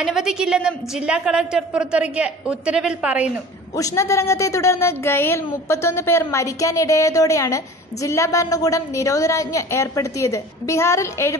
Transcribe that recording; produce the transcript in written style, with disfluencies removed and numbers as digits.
അനുവദിക്കില്ലെന്നും ജില്ലാ കളക്ടർ പുറത്തിറക്കിയ ഉത്തരവിൽ പറയുന്നു. ഉഷ്ണതരംഗത്തെ തുടർന്ന് ഗയയിൽ 31 പേർ മരിക്കാനിടയായതോടെയാണ് ജില്ലാ ഭരണകൂടം നിരോധനാജ്ഞ ഏർപ്പെടുത്തിയത്. ബീഹാറിൽ